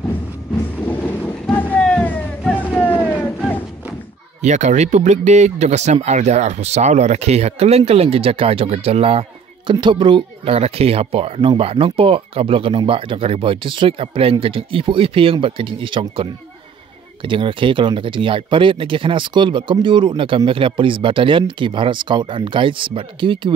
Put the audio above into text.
Ïa ka Republic Day jong ka snem 2024 la rakhe ha kylleng kylleng ki jaka jong ka jylla, kynthup ruh la rakhe hapoh nongbah Nongpoh, kaba long ka nongbah jong ka Ri Bhoi District, hapdeng ka jingiphuh iphieng bad ka jingishongkun. Ka jingrakhe ka long da ka jingïaid parade na ki khynnah skul bad kumjuh ruh na ka Meghalaya Police Battalion, ki Bharat Scout and Guides bad kiwei kiwei.